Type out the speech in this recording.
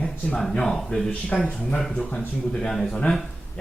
했지만요. 그래도 시간이 정말 부족한 친구들에 한해서는.